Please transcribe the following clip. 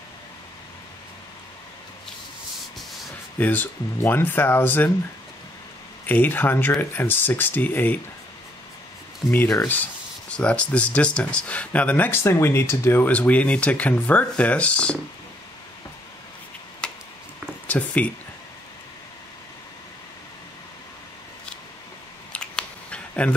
Is 1,868 meters. So that's this distance. Now the next thing we need to do is we need to convert this to feet. And